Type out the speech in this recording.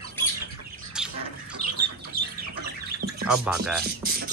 अब भागा है।